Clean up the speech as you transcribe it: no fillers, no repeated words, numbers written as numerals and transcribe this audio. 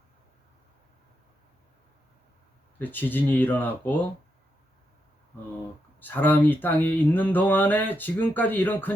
지진이 일어나고 사람이 땅에 있는 동안에 지금까지 이런 큰